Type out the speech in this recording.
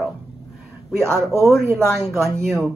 We are all relying on you.